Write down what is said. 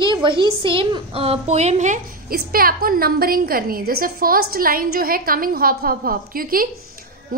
ये वही same poem है, इस पे आपको नंबरिंग करनी है। जैसे फर्स्ट लाइन जो है coming hop hop hop, क्योंकि।